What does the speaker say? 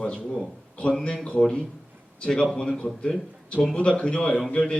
가지고 걷는 거리, 제가 보는 것들 전부 다 그녀와 연결돼.